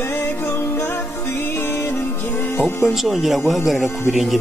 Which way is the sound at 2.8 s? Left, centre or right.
Centre.